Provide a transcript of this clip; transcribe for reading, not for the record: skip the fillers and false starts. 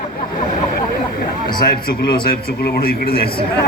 साहेब चुकलो, साहेब चुकलो म्हणून इकडे जायचं.